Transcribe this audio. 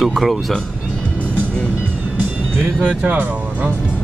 Too close, huh? လေးဆွဲချတော့နော်။